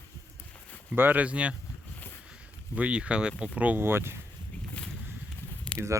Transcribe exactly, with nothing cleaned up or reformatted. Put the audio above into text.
Березня. Виїхали попробувати із.